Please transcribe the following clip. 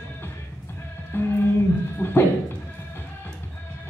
Usted.